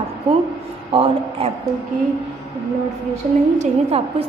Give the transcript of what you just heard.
आपको और ऐपों की नोटिफिकेशन नहीं चाहिए तो आपको।